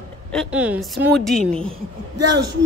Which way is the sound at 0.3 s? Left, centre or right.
Centre.